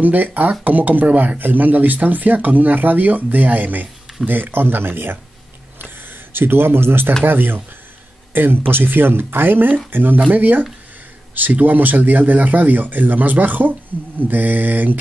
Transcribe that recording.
A cómo comprobar el mando a distancia con una radio DAM, de onda media. Situamos nuestra radio en posición AM, en onda media, situamos el dial de la radio en lo más bajo, de